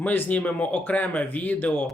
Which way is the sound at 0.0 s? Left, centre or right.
Left.